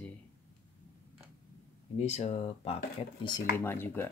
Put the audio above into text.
Ini sepaket isi 5 juga.